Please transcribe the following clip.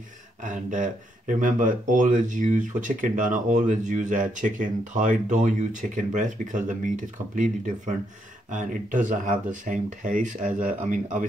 And remember, always use for chicken dana, always use a chicken thigh. Don't use chicken breast because the meat is completely different and it doesn't have the same taste as I mean, obviously.